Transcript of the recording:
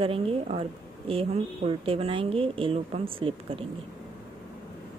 करेंगे और ये हम उल्टे बनाएंगे, ये लूप हम स्लिप करेंगे।